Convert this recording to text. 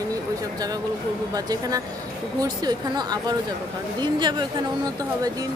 ওইসব জায়গাগুলো ঘুরবো, বা যেখানে ঘুরছি ওইখানেও আবারও যাবো, কারণ দিন যাবে ওইখানে উন্নত হবে, দিন।